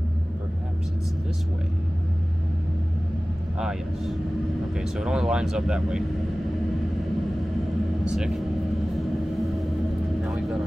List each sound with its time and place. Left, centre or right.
3.5 s speech: centre
8.0 s speech: centre
10.2 s speech: centre